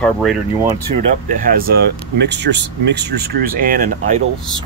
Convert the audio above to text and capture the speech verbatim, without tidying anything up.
Carburetor and you want to tune it up, it has a mixture, mixture screws and an idle screw.